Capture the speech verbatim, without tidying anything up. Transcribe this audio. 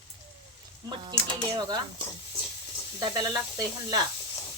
मटकी केली आहे बघा, डब्याला लागतंय ह्यांना.